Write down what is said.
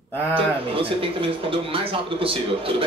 Ah, você tenta me responder o mais rápido possível, tudo bem?